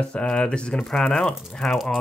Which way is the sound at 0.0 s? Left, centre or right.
Left.